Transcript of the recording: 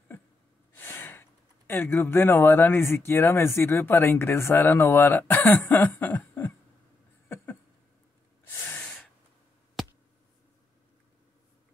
El grupo de Novara ni siquiera me sirve para ingresar a Novara.